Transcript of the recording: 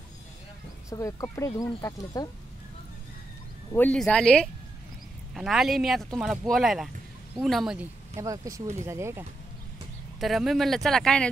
सगळे कपडे धुवून टाकले तर ओली झाले आणि आले मी आता तुम्हाला बोलायला उन्हामध्ये. हे बघा कशी ओली झाली आहे का. तर मी म्हणलं चला काय नाही.